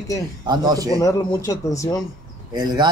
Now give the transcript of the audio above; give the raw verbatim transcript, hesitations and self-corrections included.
Que, hay que Ah, no, sí. ponerle mucha atención. El gallo.